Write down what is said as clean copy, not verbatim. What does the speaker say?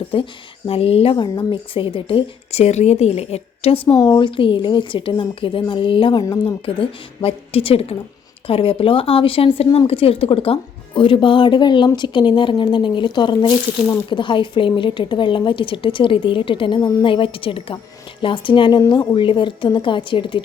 നല്ലവണ്ണം മിക്സ് ചെയ്തിട്ട് ചെറിയ തീയിൽ, ഏറ്റവും സ്മോൾ തീയിൽ വെച്ചിട്ട് നമുക്കിത് നല്ലവണ്ണം നമുക്കിത് വറ്റിച്ചെടുക്കണം. കറിവേപ്പില ആവശ്യാനുസരണം നമുക്ക് ചേർത്ത് കൊടുക്കാം. ഒരുപാട് വെള്ളം ചിക്കനിൽ നിന്ന് ഇറങ്ങണമെന്നുണ്ടെങ്കിൽ തുറന്ന് വെച്ചിട്ട് നമുക്കിത് ഹൈ ഫ്ലെയിമിലിട്ടിട്ട് വെള്ളം വറ്റിച്ചിട്ട് ചെറിയ തീയിലിട്ടിട്ട് തന്നെ നന്നായി വറ്റിച്ചെടുക്കാം. ലാസ്റ്റ് ഞാനൊന്ന് ഉള്ളി വറുത്തൊന്ന് കാച്ചിയെടുത്തിട്ട്.